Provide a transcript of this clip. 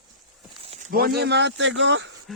Bo nie ma tego.